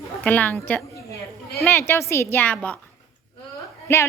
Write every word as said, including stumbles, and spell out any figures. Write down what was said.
กำลังจะ แม่เจ้าสีดยาบ่ แล้ว.